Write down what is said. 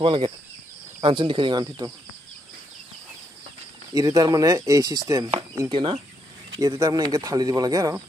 লাগে। আনচোন দেখাই দিম আনঠিটো। ইয়াতে তাৰমানে এই চিষ্টেম ইনকে না, ইয়াতে তাৰমানে এনেকে ঢালি দিব লাগে আৰু।